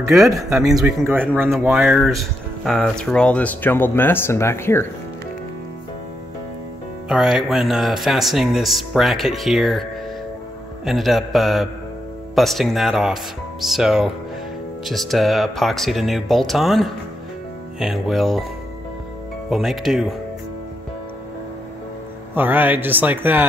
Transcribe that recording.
Good, that means we can go ahead and run the wires through all this jumbled mess and back here. All right, when fastening this bracket here, ended up busting that off. So just epoxied a new bolt on and we'll make do. All right, just like that,